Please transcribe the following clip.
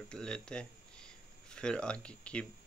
लेते हैं, फिर आगे की।